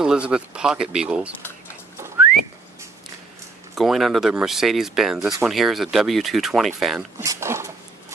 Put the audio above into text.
Elizabeth Pocket Beagles going under the Mercedes-Benz. This one here is a W220 fan.